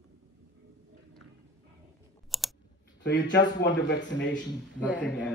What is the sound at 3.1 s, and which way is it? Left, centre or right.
Speech, centre.